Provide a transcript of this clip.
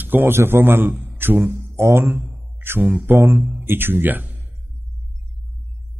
¿Cómo se forman Chun On, Chun Pon y Chun Ya?